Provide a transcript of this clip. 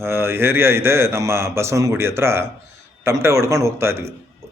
Area ಇದೆ ನಮ್ಮ ಬಸವನಗುಡಿ ಹತ್ರ, ಟಮಟೆ ಹೊಡ್ಕೊಂಡು ಹೋಗ್ತಾಯಿದ್ವಿ.